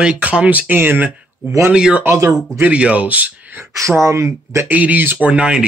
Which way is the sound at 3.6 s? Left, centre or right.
Right.